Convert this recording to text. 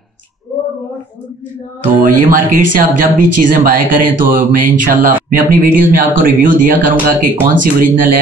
तो ये मार्केट से आप जब भी चीज़ें बाय करें तो मैं इंशाल्लाह मैं अपनी वीडियोस में आपको रिव्यू दिया करूँगा कि कौन सी ओरिजिनल है।